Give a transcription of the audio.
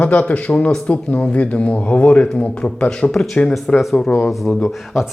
Нагадати, що у наступному відео говоритимемо про першопричини стресу розладу, а